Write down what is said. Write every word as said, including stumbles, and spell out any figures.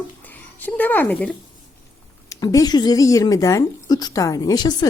Şimdi devam edelim. beş üzeri yirmiden üç tane yaşasın.